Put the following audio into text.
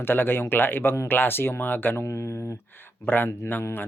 Talaga yung ibang klase yung mga ganong brand ng.